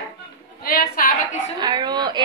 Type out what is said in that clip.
এয়া চাহ বাকিছো। আৰু।